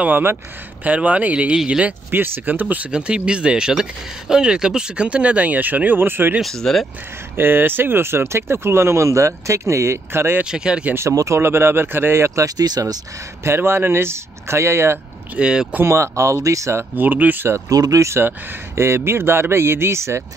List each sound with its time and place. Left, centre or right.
0.8 s speech: right
2.0 s speech: right
2.9 s speech: right
6.4 s speech: centre
7.3 s speech: right
10.4 s speech: centre
11.0 s speech: right
11.4 s speech: right
15.3 s speech: centre
15.8 s speech: right
16.9 s speech: right
17.9 s speech: right
18.2 s speech: right